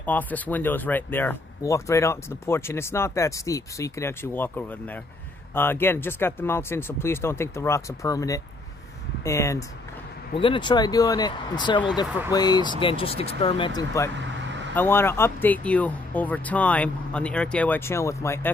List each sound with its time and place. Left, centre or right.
0.0 s speech: centre